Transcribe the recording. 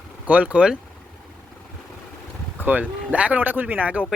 খোল খোল খোল, এখন ওটা খুলবি না, আগে।